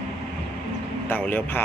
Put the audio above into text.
เต่าเลี้ยวผา